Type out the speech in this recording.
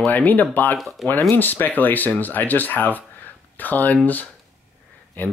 When I mean speculations, I just have tons and